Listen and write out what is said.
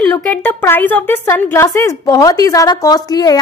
Look at the price of this sunglasses, बहुत ही ज्यादा costly है।